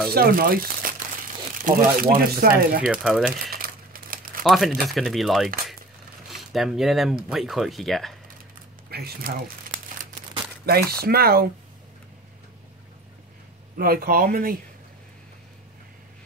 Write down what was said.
So nice. Probably like 100% if you're Polish. I think they're just going to be like them, you know, them, what you call it you get? They smell. They smell like harmony.